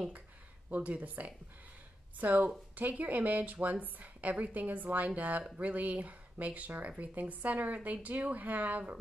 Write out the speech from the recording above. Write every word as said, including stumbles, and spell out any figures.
Will do the same. So take your image once everything is lined up, really make sure everything's centered. They do have